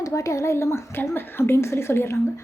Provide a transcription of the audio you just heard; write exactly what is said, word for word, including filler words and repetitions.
அந்த பாட்டி அதெல்லாம் இல்லைம்மா கிளம்பு அப்படின்னு சொல்லி சொல்லிடுறாங்க.